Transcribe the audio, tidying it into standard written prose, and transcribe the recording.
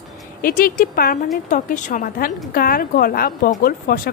এটি একটি পার্মানেন্ট ত্বকের সমাধান। গাড়, গলা, বগল ফর্সা।